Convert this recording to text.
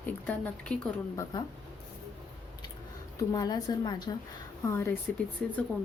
एकदा नक्की करून बघा. तुम्हाला जर माझ्या रेसिपीचे जर कोण